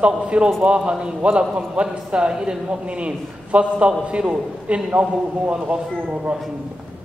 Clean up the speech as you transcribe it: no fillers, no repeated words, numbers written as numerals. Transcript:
أستغفر الله لي ولكم ولسائر المؤمنين فاستغفروا إنه هو الغفور الرحيم.